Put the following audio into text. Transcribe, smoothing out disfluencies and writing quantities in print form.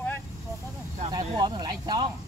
តែគួរកន្លែងចង។